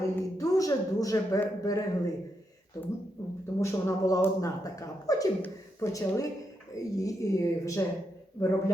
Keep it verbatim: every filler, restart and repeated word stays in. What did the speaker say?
Її дуже-дуже берегли, тому, тому що вона була одна така. А потім почали її вже виробляти.